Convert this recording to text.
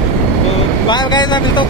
तो bye guys, मैं मिलता हूँ।